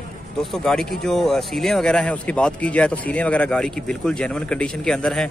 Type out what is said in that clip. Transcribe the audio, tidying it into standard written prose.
दोस्तों गाड़ी की जो सीलें वगैरह हैं उसकी बात की जाए तो सीलें वगैरह गाड़ी की बिल्कुल जेन्युइन कंडीशन के अंदर हैं।